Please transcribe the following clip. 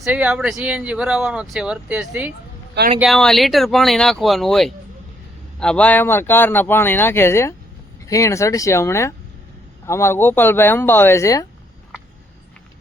સેવી આપણે સીએનજી ભરાવવાનો જ છે વર્તેજથી, કારણ કે આમાં લીટર પાણી નાખવાનું હોય. આ ભાઈ અમારા કારના પાણી નાખે છે, ફીણ સડશે હમણે. અમારા ગોપાલભાઈ અંબાવે છે.